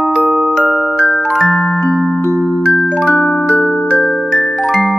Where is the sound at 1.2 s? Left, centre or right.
Centre.